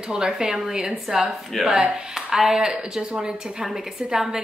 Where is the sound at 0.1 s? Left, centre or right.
Centre.